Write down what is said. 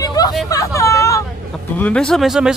不，没事没事没事。